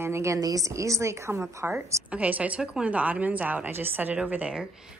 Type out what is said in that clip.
And again, these easily come apart. Okay, so I took one of the ottomans out. I just set it over there.